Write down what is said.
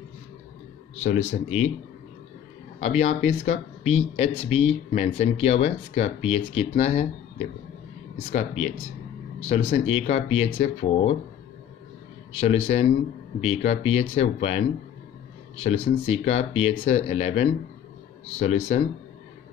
Solution A. अब यहाँ पे इसका pH भी मेंशन किया हुआ है, इसका pH कितना है, देखो इसका pH, solution A का pH है 4, सॉल्यूशन बी का pH है 1, सॉल्यूशन सी का pH है 11, सॉल्यूशन।